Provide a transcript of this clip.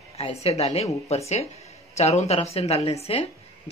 ऐसे डालें ऊपर से, चारों तरफ से डालने से।